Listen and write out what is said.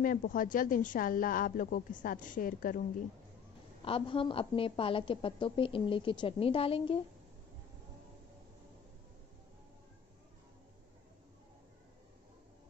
मैं बहुत जल्द इंशाअल्लाह आप लोगों के साथ शेयर करूँगी। अब हम अपने पालक के पत्तों पे इमली की चटनी डालेंगे।